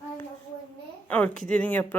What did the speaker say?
Anne, bu ne? Orkidenin yaprağı.